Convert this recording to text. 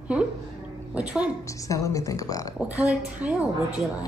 Which one? She said, let me think about it. What color tile would you like?